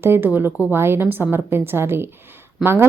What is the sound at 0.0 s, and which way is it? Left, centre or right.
A woman's voice, right.